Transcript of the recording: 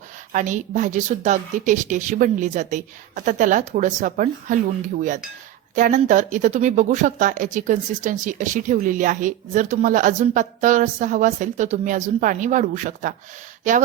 आणि भाजीसुद्धा अगदी टेस्टी अशी बनली जाते. आता त्याला थोडंसं आपण हलवून घेऊयात. त्यानंतर इथं तुम्ही बघू शकता, याची कन्सिस्टन्सी अशी ठेवलेली आहे. जर तुम्हाला अजून पातळ रस्सा हवा असेल तर तुम्ही अजून पाणी वाढवू शकता. यावर.